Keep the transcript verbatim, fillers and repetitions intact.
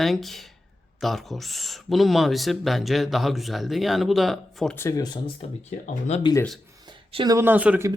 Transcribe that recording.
Dark Horse. Bunun mavisi bence daha güzeldi. Yani bu da Ford seviyorsanız tabii ki alınabilir. Şimdi bundan sonraki.